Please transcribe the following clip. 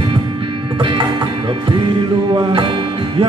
Kepiluan.